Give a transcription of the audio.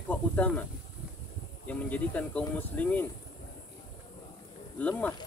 Pokok utama yang menjadikan kaum muslimin lemah.